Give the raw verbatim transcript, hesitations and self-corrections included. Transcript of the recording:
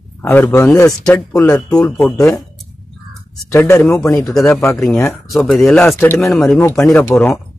அவர் இப்போ வந்து ஸ்டட் புல்லர் டூல் போட்டு ஸ்டட்டை ரிமூவ் பண்ணிட்டு இருக்கதா பார்க்குறீங்க. ஸோ இப்போ இது எல்லா ஸ்டட்டுமே நம்ம ரிமூவ் பண்ணிட போகிறோம்.